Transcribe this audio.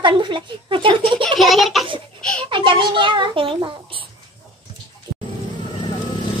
Bulan macam ini melahirkan. Macam ini apa? Yang bagus.